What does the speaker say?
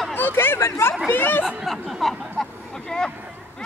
Okay, wenn Rugby ist. Okay.